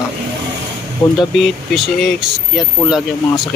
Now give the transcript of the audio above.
Honda Beat, PCX, yan po lagi ang mga sakyan.